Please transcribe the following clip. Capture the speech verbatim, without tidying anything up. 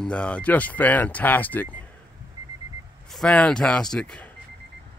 And, uh, just fantastic, fantastic.